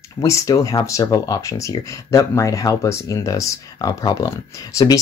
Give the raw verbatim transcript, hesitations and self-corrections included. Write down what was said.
We still have several options here that might help us in this uh, problem. So basically,